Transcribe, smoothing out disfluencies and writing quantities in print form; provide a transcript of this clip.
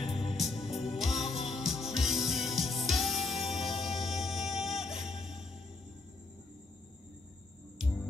Oh, I want the truth to be said.